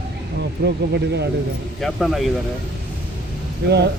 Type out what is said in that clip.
Pro ಕಬಡ್ಡಿಲಿ ಆಡಿದ್ದಾರೆ. Captain ಆಗಿದ್ದಾರೆ. ಈಗ.